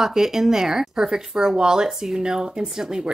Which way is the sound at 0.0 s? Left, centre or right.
Centre.